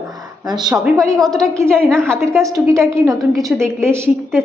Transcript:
সবই পারি কতটা কি জানি না, হাতের কাজ টুকিটাকি নতুন কিছু দেখলে শিখতে।